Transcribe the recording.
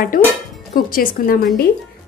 పాటు కుక్ చేసుకుందామండి.